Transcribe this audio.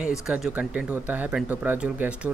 इसका जो कंटेंट होता है पेंटोप्राजोल गैस्ट्रो